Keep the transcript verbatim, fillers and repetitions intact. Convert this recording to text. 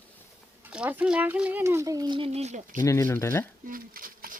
వర్షం లేకుండానే ఉంటాయి ఇన్ని నీళ్ళు. ఇన్ని నీళ్ళు ఉంటాయిలే. ఉమ్.